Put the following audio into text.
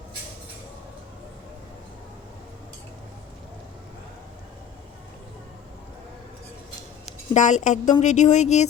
ডাল একদম রেডি হয়ে গিয়েছে।